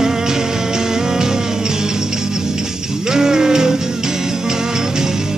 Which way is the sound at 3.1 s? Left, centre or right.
Right.